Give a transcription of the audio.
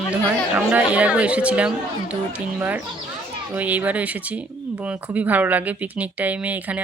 হয়। আমরা এর আগেও এসেছিলাম 2-3 বার, তো এইবারও এসেছি। খুবই ভালো লাগে পিকনিক টাইমে এখানে।